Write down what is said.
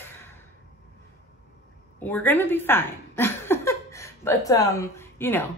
We're gonna be fine. But, you know,